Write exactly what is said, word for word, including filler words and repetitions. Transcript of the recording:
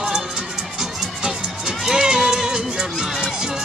Te quieren llamar.